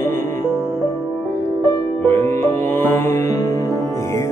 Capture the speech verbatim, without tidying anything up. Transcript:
When the one you